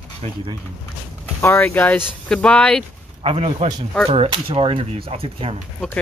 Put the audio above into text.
Thank you, thank you. All right, guys. Goodbye. I have another question for each of our interviews. I'll take the camera. Okay.